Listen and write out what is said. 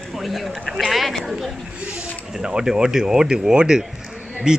Oh, yo. Dah nak tutup ni. Kita nak order, order, order, order.